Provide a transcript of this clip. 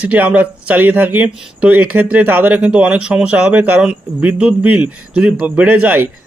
আমরা চালিয়ে থাকি, তো এক্ষেত্রে তাদেরও কিন্তু অনেক সমস্যা হবে, কারণ বিদ্যুৎ বিল যদি বেড়ে যায়।